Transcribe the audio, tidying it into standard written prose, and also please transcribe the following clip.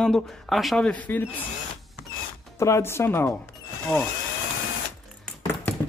A chave Phillips tradicional, ó.